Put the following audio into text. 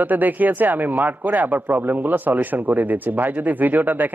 দেখিয়েছে, আমি মার্ক করে আবার প্রবলেমগুলো সলিউশন করে দিচ্ছি। ভাই যদি ভিডিওটা দেখেন।